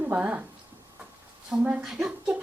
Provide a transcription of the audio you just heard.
과 정말 가볍게.